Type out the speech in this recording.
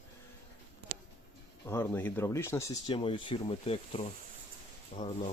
Гарна гідравлічна система від фірми Tektro. Гарна.